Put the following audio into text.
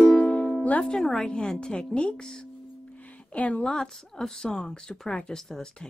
Left and right hand techniques, and lots of songs to practice those techniques.